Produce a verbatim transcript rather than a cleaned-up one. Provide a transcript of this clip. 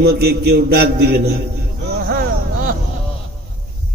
আমাকে কেউ ডাক দিবে না।